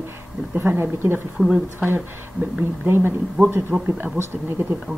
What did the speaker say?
اتفقنا قبل كده في ال full wave rectifier دايما ال voltage drop بيبقى positive negative أو.